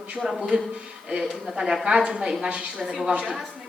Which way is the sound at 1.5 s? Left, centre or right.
Centre.